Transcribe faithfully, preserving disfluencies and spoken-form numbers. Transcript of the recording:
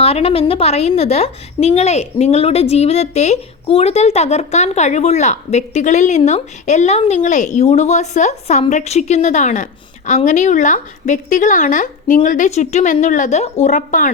കാരണമെന്ന് പറയുന്നത് നിങ്ങളെ, നിങ്ങളുടെ ജീവിതത്തെ കൂടുതൽ തകർക്കാൻ കഴിവുള്ള വ്യക്തികളിൽ നിന്നും എല്ലാം നിങ്ങളെ യൂണിവേഴ്സ് സംരക്ഷിക്കുന്നതാണ്. അങ്ങനെയുള്ള വ്യക്തികളാണ് നിങ്ങളുടെ ചുറ്റുമെന്നുള്ളത് ഉറപ്പാണ്.